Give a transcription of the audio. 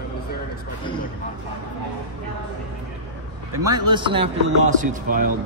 Is there an expected, like, amount of time before They might listen after the lawsuit's filed.